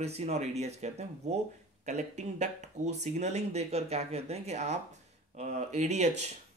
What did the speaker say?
और एडीएच कहते हैं, वो कलेक्टिंग डक्ट को सिग्नलिंग देकर क्या कहते हैं कि आप एडीएच।